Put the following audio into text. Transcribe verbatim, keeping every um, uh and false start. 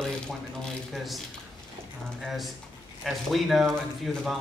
Appointment only, because um, as, as we know, and a few of the volunteers.